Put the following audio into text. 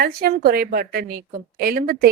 Calcium குறைபாட்டை நீக்கும். எலும்பு.